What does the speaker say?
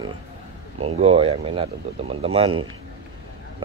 Monggo yang minat untuk teman-teman.